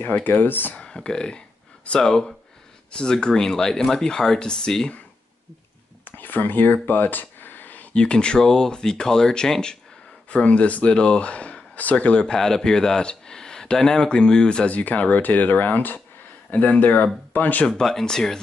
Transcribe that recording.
How it goes. Okay, so this is a green light. It might be hard to see from here, but you control the color change from this little circular pad up here that dynamically moves as you kind of rotate it around. And then there are a bunch of buttons here.